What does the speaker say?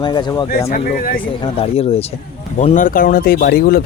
গেছে বা গ্রামের লোক এসে এখানে দাঁড়িয়ে রয়েছে। বন্যার কারণে তো এই বাড়িগুলো।